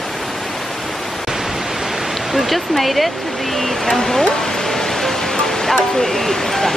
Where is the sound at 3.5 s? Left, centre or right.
Centre.